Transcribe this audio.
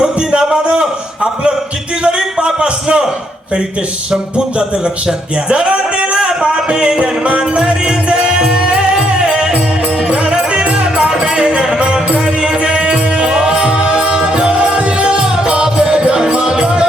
होती नामानं आपलं किती जरी पाप असलं तरी ते संपून जातं, लक्षात घ्या. जळतील पापे जन्मांतरीचे, जळतील पापे जन्मांतरीचे.